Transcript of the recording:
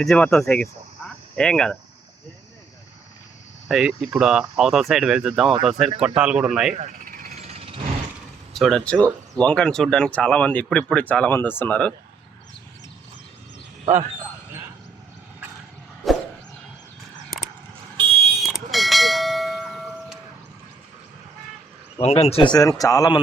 Bridge మొత్తం సేగిస్తాం, ఏం కాదు. ఇప్పుడు అవతల సైడ్ వెళ్తుద్దాం. అవతల సైడ్ కొట్టాలు కూడా ఉన్నాయి, చూడొచ్చు. వంకను చూడడానికి చాలా మంది ఇప్పుడిప్పుడు చాలా మంది వస్తున్నారు. వంకను చూసేదానికి చాలా మంది.